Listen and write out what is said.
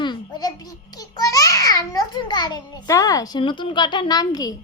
ওটা বিক্রি করে আর নতুন গাড়ি এনেছে। তা সে নতুন কারটার নাম কি?